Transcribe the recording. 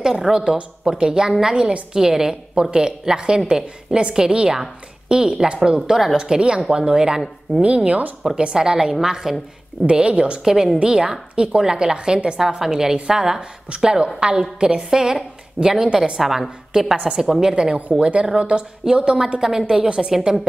Rotos porque ya nadie les quiere, porque la gente les quería y las productoras los querían cuando eran niños, porque esa era la imagen de ellos que vendía y con la que la gente estaba familiarizada. Pues claro, al crecer ya no interesaban. ¿Qué pasa? Se convierten en juguetes rotos y automáticamente ellos se sienten